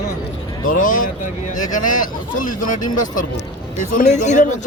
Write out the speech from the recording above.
ধরো এখানে 40 জনের ডিম বেচতে পারবো। এই 40 জনের।